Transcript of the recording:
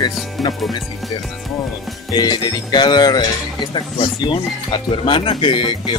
Es una promesa interna, ¿no? Dedicada esta actuación a tu hermana que